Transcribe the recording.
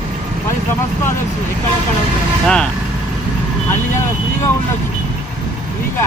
10 సంస్థలు తెలుసు ఎక్కడెక్కడ ఉంటాయి. అన్ని జనాలు ఫ్రీగా ఉండొచ్చు, ఫ్రీగా.